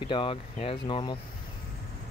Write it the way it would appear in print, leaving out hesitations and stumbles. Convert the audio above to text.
Dog, as normal.